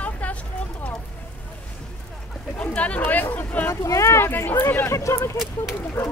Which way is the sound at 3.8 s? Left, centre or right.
Left.